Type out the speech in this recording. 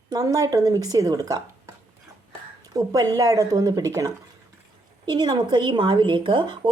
നന്നായിട്ടൊന്ന് മിക്സ് ചെയ്ത് കൊടുക്കാം. ഉപ്പ് എല്ലായിടത്തും ഒന്ന് പിടിക്കണം. ഇനി നമുക്ക് ഈ മാവിലേക്ക്